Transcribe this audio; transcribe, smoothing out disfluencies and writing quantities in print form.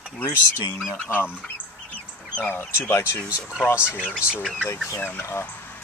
Roosting 2x2s across here so that they can